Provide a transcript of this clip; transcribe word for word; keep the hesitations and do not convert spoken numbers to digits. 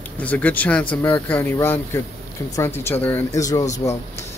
There's a good chance America and Iran could confront each other, and Israel as well.